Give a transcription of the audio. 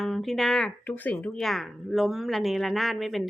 พินาศทุกสิ่งทุกอย่างล้มระเนระนาดไม่เป็น